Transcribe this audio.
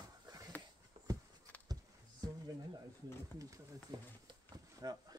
Kacke. Das ist so wie wenn Hände einfrieren, so fühle ich das jetzt hier. Ja.